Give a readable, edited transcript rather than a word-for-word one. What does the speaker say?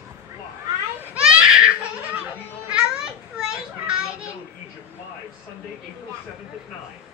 I like playing hide and Egypt Live, Sunday, April 7th at 9.